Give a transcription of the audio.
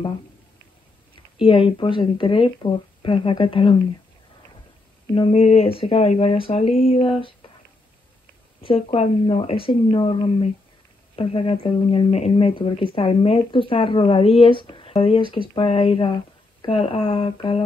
Y ahí pues entré por Plaza Cataluña. No miré, sé que hay varias salidas y tal. Sé cuando es enorme Plaza Cataluña el metro, porque está el metro, está Rodalies, Rodalies que es para ir a Cala.